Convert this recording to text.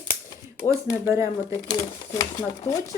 Ось ми беремо такий шматочок.